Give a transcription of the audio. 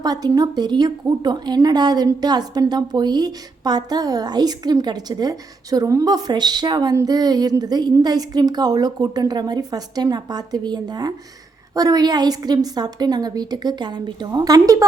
பார்த்திங்கன்னா பெரிய கூட்டம். என்னடா இதுன்ட்டு ஹஸ்பண்ட் தான் போய் பார்த்தா ஐஸ்கிரீம் கிடச்சிது. ஸோ ரொம்ப ஃப்ரெஷ்ஷாக வந்து இருந்தது. இந்த ஐஸ்கிரீமுக்கு அவ்வளோ கூட்டன்ற மாதிரி ஃபஸ்ட் டைம் நான் பார்த்து வியந்தேன். ஒரு வழியாக ஐஸ்கிரீம் சாப்பிட்டு நாங்கள் வீட்டுக்கு கிளம்பிட்டோம். கண்டிப்பாக.